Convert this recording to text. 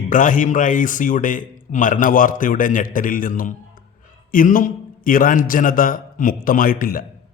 ഇബ്രാഹിം റയീസിയുടെ മരണവാർത്തയുടെ ഞെട്ടലിൽ നിന്നും ഇന്നും ഇറാൻ ജനത മുക്തമായിട്ടില്ല.